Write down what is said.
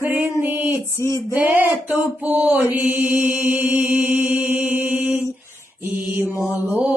Криниці, де тополі, і молоді.